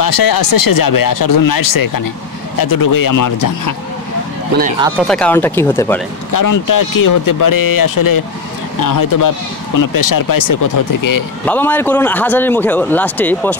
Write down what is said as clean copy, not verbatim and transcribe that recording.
বাসায় আসে, সে যাবে, আসার জন্য আসছে এখানে, এতটুকুই আমার জানা। মানে আত্মহত্যার কারণটা কি হতে পারে? কারণটা কি হতে পারে আসলে হয়তো বা কোনো প্রেশার পাইছে কোথাও থেকে। বাবা মায়ের করুণ হাজারের মুখেও লাশটি পোস্ট।